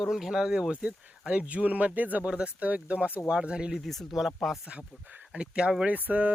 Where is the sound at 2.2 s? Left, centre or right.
Right.